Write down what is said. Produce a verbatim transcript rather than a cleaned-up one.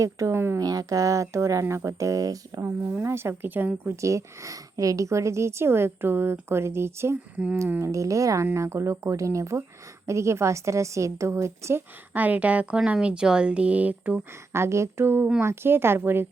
একটু একা তো রান্না করতে সম্ভব না, সব কিছু আমি কুচিয়ে রেডি করে দিয়েছি, ও একটু করে দিচ্ছে। দিলে রান্নাগুলো করে নেব। ওইদিকে পাস্তাটা সেদ্ধ হচ্ছে। আর এটা এখন আমি জল দিয়ে একটু আগে একটু মাখিয়ে তারপরে।